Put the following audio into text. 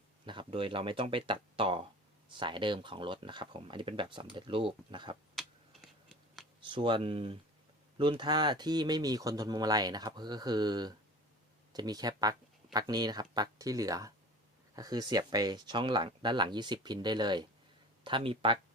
นะครับ โดยเราไม่ต้องไปตัดต่อสายเดิมของรถนะครับผม อันนี้เป็นแบบสำเร็จรูปนะครับ ส่วน รุ่นถ้าที่ไม่มี control พวงมาลัยนะครับ ก็คือ จะมีแค่ปลั๊กนี้นะครับปลั๊กที่เหลือ ก็คือเสียบไปช่องหลังด้านหลัง 20 pin ได้เลย ถ้ามีปลั๊ก